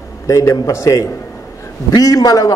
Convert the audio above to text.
Day dem ba seey. Bii ma la wax.